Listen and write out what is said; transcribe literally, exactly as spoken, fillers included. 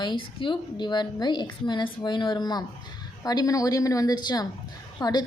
Y cube divide by x minus ஒய்னு வருமா? படிமனம் ஒரே மாதிரி வந்துருச்சா? அடுத்து.